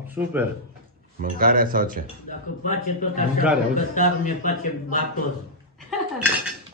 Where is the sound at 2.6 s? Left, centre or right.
Left.